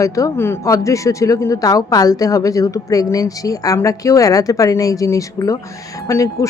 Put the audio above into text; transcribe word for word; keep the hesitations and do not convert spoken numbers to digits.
হয়তো অদৃশ্য ছিল, কিন্তু তাও পালতে হবে যেহেতু প্রেগনেন্সি, আমরা কেউ এড়াতে পারি না এই জিনিসগুলো। মানে।